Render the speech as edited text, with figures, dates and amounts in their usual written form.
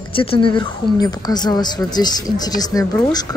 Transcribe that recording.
Где-то наверху мне показалась вот здесь интересная брошка.